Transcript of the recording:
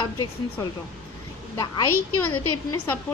சப்ஜெக்ட்ஸ்னு சொல்கிறோம். இந்த ஐக்கு வந்துட்டு எப்பவுமே சப்போர்ட்.